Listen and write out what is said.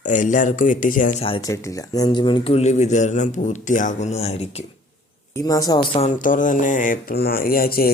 എല്ലാവർക്കും എത്തിച്ചേരാൻ സാധിച്ചിട്ടില്ല. 5 മണിക്കുള്ളിൽ വിതരണം പൂർത്തിയാകുന്നതായിരിക്കും. ഈ മാസം അവസാനത്തോടെ തന്നെ ഈ ആഴ്ച.